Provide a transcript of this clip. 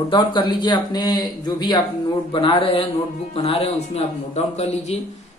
Note down कर लीजिए, अपने जो भी आप नोट बना रहे हैं, नोटबुक बना रहे हैं, उसमें आप नोट डाउन कर लीजिए।